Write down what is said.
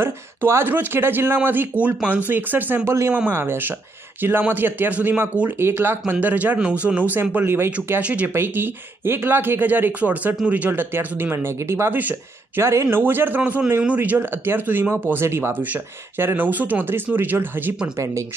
તો આજ રોજ ખેડા જિલ્લામાંથી કુલ 561 સેમ્પલ લેવામાં આવ્યા છે. જિલ્લામાંથી અત્યાર સુધીમાં કુલ 1,15,909 સેમ્પલ લેવાઈ ચૂક્યા છે, જે પૈકી 1,01,168નું રિઝલ્ટ અત્યાર સુધીમાં નેગેટિવ આવ્યું છે, જ્યારે 9,390નું રિઝલ્ટ અત્યાર સુધીમાં પોઝિટિવ આવ્યું છે, જ્યારે 934નું રિઝલ્ટ હજી પણ પેન્ડિંગ.